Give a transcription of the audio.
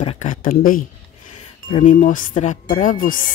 pra cá também, pra me mostrar pra vocês.